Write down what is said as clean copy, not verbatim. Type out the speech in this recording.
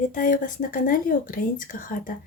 Вітаю вас на каналі Українська хата.